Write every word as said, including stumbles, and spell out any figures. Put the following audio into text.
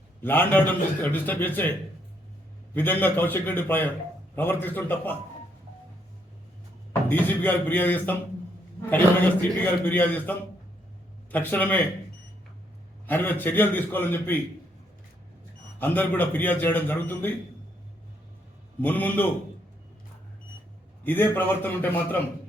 Law and order disturb చేసే విధంగా కౌశిక్ రెడ్డి ప్ర- ప్రవర్తిస్తుంది తప్ప డీజీపీ గారు ఫిర్యాదు చేస్తాం, కరీంనగర్ సిపి గారు ఫిర్యాదు చేస్తాం. తక్షణమే ఆయన మీద చర్యలు తీసుకోవాలని చెప్పి అందరు కూడా ఫిర్యాదు చేయడం జరుగుతుంది. మున్ముందు ఇదే ప్రవర్తన ఉంటే మాత్రం.